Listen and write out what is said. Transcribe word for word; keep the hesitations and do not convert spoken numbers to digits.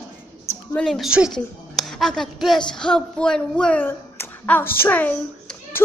My name is Tristan. I got the best hoverboard in the world. I was trained.